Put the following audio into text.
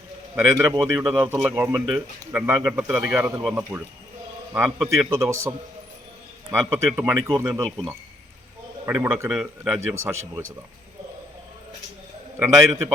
നരേന്ദ്രമോദിയുടെ നേതൃത്വത്തിലുള്ള ഗവൺമെൻറ് രണ്ടാം ഘട്ടത്തിൽ അധികാരത്തിൽ വന്നപ്പോഴും 48 ദിവസം 48 മണിക്കൂർ നീണ്ടു നിൽക്കുന്ന പണിമുടക്കിന് രാജ്യം സാക്ഷ്യം വഹിച്ചതാണ്. 2010.